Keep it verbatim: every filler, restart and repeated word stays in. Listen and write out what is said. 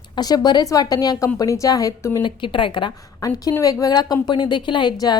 असे बरेच वाटण या कंपनीचे आहेत, तुम्ही नक्की ट्राय करा. आणखीन वेगवेगळ्या कंपनी देखील आहेत ज्या.